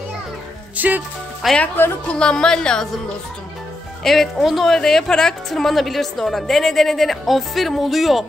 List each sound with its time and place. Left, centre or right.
0.7 s speech: right
1.4 s a woman's voice: centre
2.0 s a woman's voice: centre
4.0 s a woman's voice: centre